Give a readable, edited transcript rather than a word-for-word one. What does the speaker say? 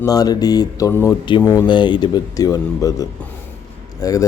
4D 9329. ഏകദേശം.